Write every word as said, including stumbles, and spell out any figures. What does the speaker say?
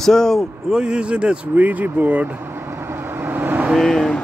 So we're using this Ouija board, and